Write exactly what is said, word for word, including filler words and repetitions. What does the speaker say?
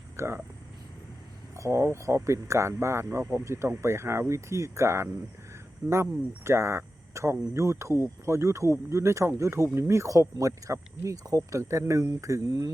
ก็ ขอขอเป็นการบ้านว่าผมสิต้องไปหาวิธีการนำจากช่อง YouTube เพราะ YouTube อยู่ในช่อง YouTube นี่มีครบหมดครับ มีครบตั้งแต่หนึ่งถึง